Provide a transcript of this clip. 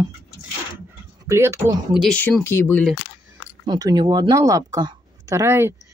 В клетку, где щенки были. Вот у него одна лапка, вторая.